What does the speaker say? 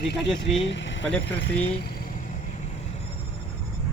અધિકારીઓ શ્રી, કલેક્ટર શ્રી.